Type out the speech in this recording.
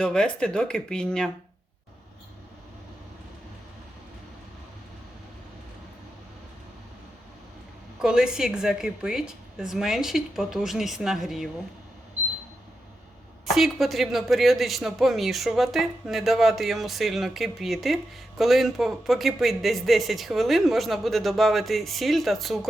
Довести до кипіння. Коли сік закипить, зменшіть потужність нагріву. Сік потрібно періодично помішувати, не давати йому сильно кипіти. Коли він покипить десь 10 хвилин, можна буде додати сіль та цукор.